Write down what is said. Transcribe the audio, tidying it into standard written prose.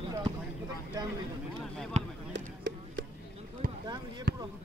Time लिए पूरा।